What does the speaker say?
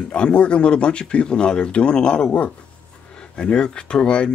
I'm working with a bunch of people now. They're doing a lot of work, and they're providing